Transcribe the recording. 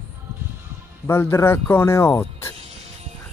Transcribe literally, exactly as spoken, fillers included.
Baldracone otto.